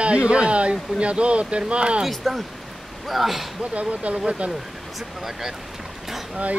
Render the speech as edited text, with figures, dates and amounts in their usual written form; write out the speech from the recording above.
Ay, ay, un puñadote, hermano. Aquí están. Bótalo, bótalo, bótalo. Se me va a caer. Ay.